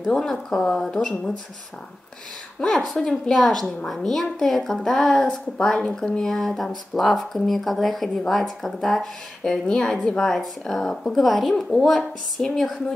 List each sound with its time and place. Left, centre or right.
0.1 s a woman's voice: centre
2.6 s a woman's voice: centre